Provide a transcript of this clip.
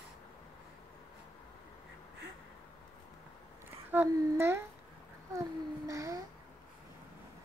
엄마, 엄마.